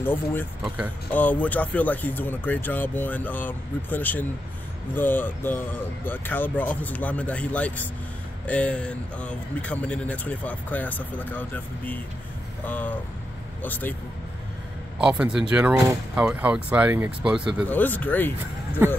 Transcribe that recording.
Over with. Okay. Which I feel like he's doing a great job on replenishing the caliber of offensive lineman that he likes. And with me coming in that 25 class, I feel like I'll definitely be a staple. Offense in general, how exciting, explosive is it? Oh, it's great.